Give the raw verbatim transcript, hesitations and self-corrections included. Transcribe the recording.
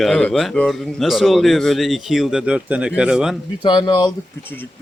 Galiba. Evet, dördüncü Nasıl oluyor karavanımız. böyle iki yılda dört tane karavan? Biz bir tane aldık küçücük.